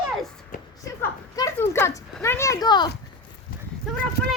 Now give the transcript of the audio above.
Jest! Szybko! Cartoon Cat! Na niego! Dobra,